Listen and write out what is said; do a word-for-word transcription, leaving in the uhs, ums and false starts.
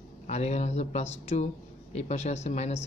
আর এখানে আছে plus two, এই পাশে আছে মাইনাস।